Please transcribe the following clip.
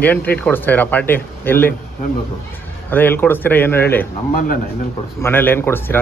ಏನು treat ಕೊಡಿಸ್ತೀರಾ party? ಎಲ್ಲಿ? ಏನು ಬೇಕು? ಅದೇ ಎಲ್ಲಿ ಕೊಡಿಸ್ತೀರಾ ಏನು ಹೇಳಿ? ನಮ್ಮಲ್ಲೇ ಇನ್ನೆಲ್ಲಿ ಕೊಡಿಸ್ತೀವಿ? ಮನೇಲಿ ಏನು ಕೊಡಿಸ್ತೀರಾ?